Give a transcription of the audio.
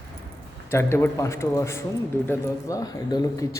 চারটে বেড, পাঁচটা ওয়াশরুম, দুইটা দরজা। এটা হলো কিচেন।